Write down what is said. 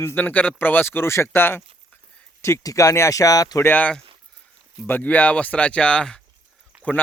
चिंतन करत प्रवास करू शकता. ठिकठिकाणी अशा थोड्या भगव्या वस्त्राच्या.